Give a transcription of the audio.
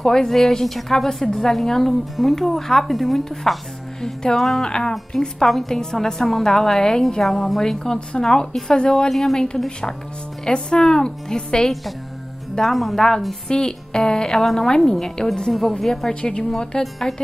Coisa e a gente acaba se desalinhando muito rápido e muito fácil. Então a principal intenção dessa mandala é enviar um amor incondicional e fazer o alinhamento dos chakras. Essa receita da mandala em si, ela não é minha. Eu desenvolvi a partir de um outro